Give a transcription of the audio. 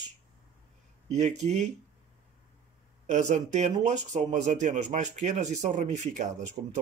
E aqui as antênulas, que são umas antenas mais pequenas e são ramificadas, como estão